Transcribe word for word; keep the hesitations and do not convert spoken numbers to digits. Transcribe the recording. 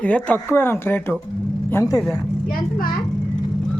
ఇదే తక్కువేనంట రేటు. ఎంత ఇది? ఎంతమా?